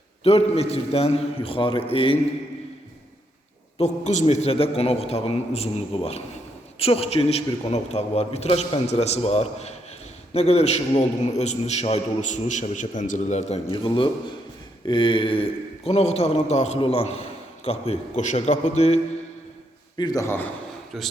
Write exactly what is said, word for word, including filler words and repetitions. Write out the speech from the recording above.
dörd metrdən yuxarı en, doqquz metrədə qonaq otağının uzunluğu var. Çox geniş bir qonaq otağı var. Vitraj pəncərəsi var. Nə qədər işıqlı olduğunu özünüz şahid olursunuz. Şəbəkə pəncərələrdən yığılıb. E, qonaq otağına daxil olan qapı qoşa qapıdır. Bir daha.